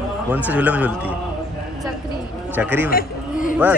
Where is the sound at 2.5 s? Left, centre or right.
Centre.